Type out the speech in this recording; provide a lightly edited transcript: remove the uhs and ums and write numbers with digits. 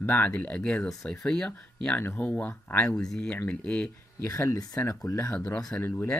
بعد الأجازة الصيفية. يعني هو عاوز يعمل إيه؟ يخلي السنة كلها دراسة للولاد.